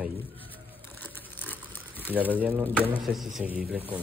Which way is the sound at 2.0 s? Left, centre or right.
Centre.